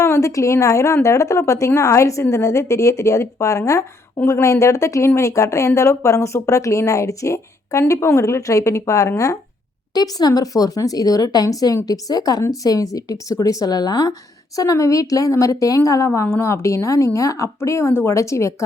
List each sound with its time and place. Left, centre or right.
0.0 s speech: left
9.9 s a woman's voice: left
12.5 s speech: left
16.2 s speech: left